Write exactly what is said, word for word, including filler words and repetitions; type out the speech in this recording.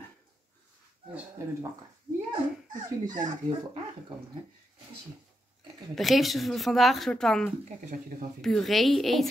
Dus jij bent wakker. Ja, want jullie zijn niet heel veel aangekomen, hè? Kijk eens hier. Kijk eens wat We geven ze vandaag een soort van Kijk eens wat je ervan vindt. Puree eten.